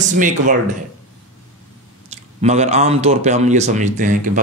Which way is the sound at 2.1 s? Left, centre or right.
Centre.